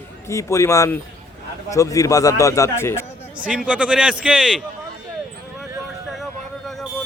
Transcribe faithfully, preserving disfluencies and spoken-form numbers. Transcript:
কি পরিমাণ সবজির বাজার দর যাচ্ছে। সিম কত করে আজকে?